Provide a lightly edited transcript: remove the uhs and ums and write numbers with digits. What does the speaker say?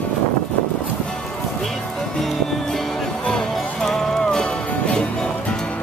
Neath the beautiful car.